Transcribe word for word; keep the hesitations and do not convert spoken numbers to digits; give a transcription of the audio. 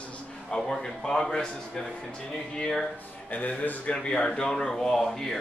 Is our work in progress is gonna continue here, and then this is gonna be our donor wall here.